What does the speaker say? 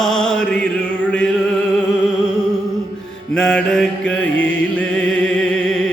காரிருளில் நடக்கையிலே.